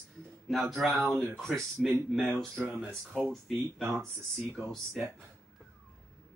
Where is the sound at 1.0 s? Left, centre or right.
Centre.